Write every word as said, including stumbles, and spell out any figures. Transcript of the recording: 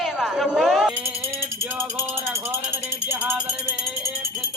శంభో. భ్యో ఘోర ఘోరతరేభ్యః సర్వేభ్యః.